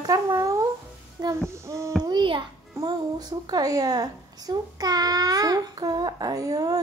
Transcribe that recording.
Akar mau? Nggak mau ya? Mau, suka ya? Suka. Suka, ayo.